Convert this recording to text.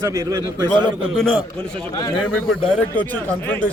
ఇవాళ పొద్దున మేము ఇప్పుడు డైరెక్ట్ వచ్చి కన్ఫ్రంటేషన్.